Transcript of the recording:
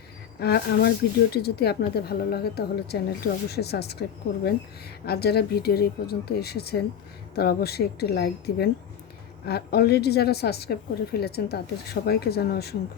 আর আমার ভিডিওটি যদি আপনাদের ভালো লাগে তাহলে চ্যানেলটি অবশ্যই সাবস্ক্রাইব করবেন। আর যারা ভিডিওর এই পর্যন্ত এসেছেন তারা অবশ্যই একটি লাইক দিবেন। আর অলরেডি যারা সাবস্ক্রাইব করে ফেলেছেন তাদের সবাইকে যেন অসংখ্য।